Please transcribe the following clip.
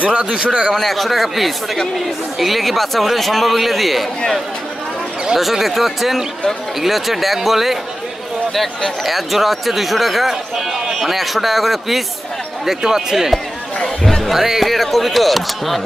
জোড়া 200 টাকা, মানে 100 টাকা পিস। এগুলো কি বাচ্চা ফুটেন সম্ভব এগুলো দিয়ে? দর্শক দেখতে পাচ্ছেন, এগুলো হচ্ছে ড্যাক বলে। এক জোড়া হচ্ছে 200 টাকা, মানে 100 টাকা করে পিস দেখতে পাচ্ছিলেন। আরে এটা কবিতর।